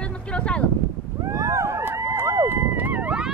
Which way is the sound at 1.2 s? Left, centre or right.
Right.